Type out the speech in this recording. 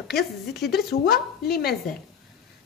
قياس الزيت اللي درت هو اللي مازال.